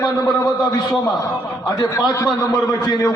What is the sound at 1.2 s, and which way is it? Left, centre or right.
A man's voice, left.